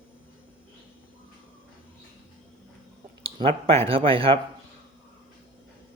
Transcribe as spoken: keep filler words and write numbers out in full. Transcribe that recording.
มัดแปดเข้าไปครับ